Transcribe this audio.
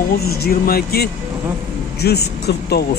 922 149.